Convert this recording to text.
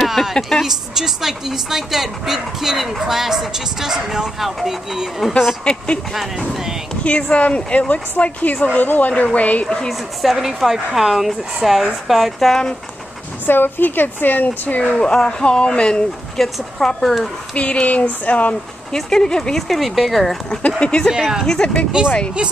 He's like that big kid in class that just doesn't know how big he is, kind of thing. He's it looks like he's a little underweight. He's at 75 pounds, it says, but so if he gets into a home and gets a proper feedings, he's gonna be bigger. He's a big boy. He's